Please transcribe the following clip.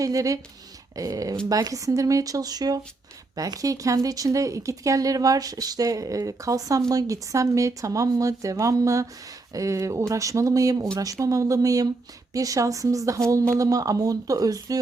Şeyleri belki sindirmeye çalışıyor. Belki kendi içinde gitgelleri var. İşte kalsam mı, gitsem mi, tamam mı, devam mı, uğraşmalı mıyım, uğraşmamalı mıyım? Bir şansımız daha olmalı mı? Ama onu da özlüyor.